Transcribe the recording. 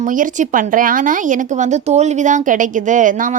முயற்சி பண்ணுறேன், ஆனால் எனக்கு வந்து தோல்வி தான் கிடைக்குது. நான்.